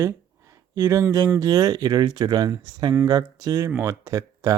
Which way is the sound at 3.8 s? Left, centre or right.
Right.